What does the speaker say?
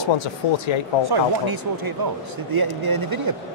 One's a 48 volt output. Sorry, what needs 48 volts? The NVIDIA.